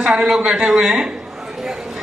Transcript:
सारे लोग बैठे हुए हैं।